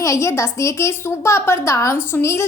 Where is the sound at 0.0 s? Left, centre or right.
Left.